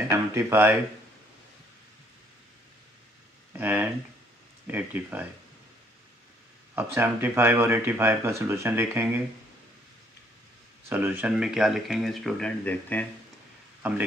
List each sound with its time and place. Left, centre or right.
0.1 s speech: centre
3.5 s speech: centre
6.7 s speech: centre
10.9 s speech: centre